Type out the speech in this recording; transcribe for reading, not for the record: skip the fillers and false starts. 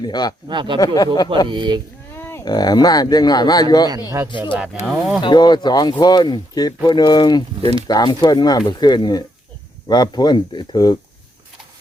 นี่ว่า มากับยูทูบพอดีอีก เออมาเด็กหน่อยมาเยอะ แม่นคักแถบาทเนาะ โยสองคนคิดผู้หนึ่งเป็นสามคนมาเมื่อคืนนี่ว่าพ้นถึก